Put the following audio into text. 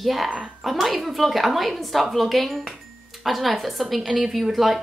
Yeah, I might even vlog it. I might even start vlogging. I don't know if that's something any of you would like.